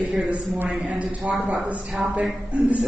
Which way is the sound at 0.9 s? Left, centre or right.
Right.